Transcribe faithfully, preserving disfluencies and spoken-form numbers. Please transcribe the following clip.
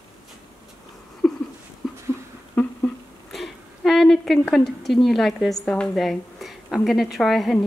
And it can continue like this the whole day. I'm gonna try her.